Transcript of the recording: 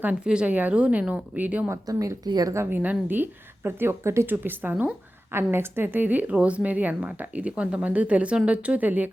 Confuse అయ్యారు. నేను video మొత్తం మీరు క్లియర్గా వినండి, ప్రతి ఒక్కటి చూపిస్తాను. అండ్ నెక్స్ట్ అయితే ఇది రోజ్మేరీ అనమాట. ఇది కొంతమందికి తెలిసి ఉండొచ్చు, తెలియక.